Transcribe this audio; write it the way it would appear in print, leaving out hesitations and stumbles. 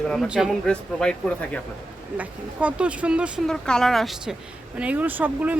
আমরা কেমন dress provide করে থাকি আপনাদের। দেখেন কত সুন্দর সুন্দর কালার আসছে, মানে এগুলো সবগুলোই।